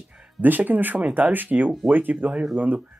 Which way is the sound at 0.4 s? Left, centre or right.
Right.